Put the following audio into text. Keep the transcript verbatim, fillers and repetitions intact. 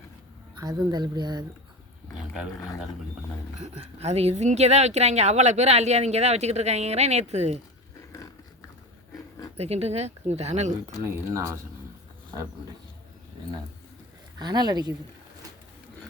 அதுவும் தள்ளுபடி ஆகாது. என் கழுவுலாம் தள்ளுபடி பண்ணாது. அது இது இங்கே தான் வைக்கிறாங்க. அவ்வளோ பேரும் அள்ளியாது இங்கே தான் வச்சுக்கிட்டு இருக்காங்கிறேன் நேற்று. இதை கிண்டுங்க, இங்கிட்டு அனல். வீட்டில் என்ன அவசரம் அப்படி என்ன? அனல் அடிக்குது.